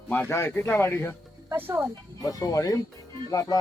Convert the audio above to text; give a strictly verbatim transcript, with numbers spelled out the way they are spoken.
માઝા એ કેટલા વાળી છે? બસો. બસો વાળી એમ? એટલે આપણા.